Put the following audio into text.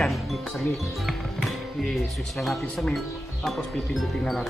Dito sa mute. I-switch lang natin sa mute. Tapos pipindutin lang natin.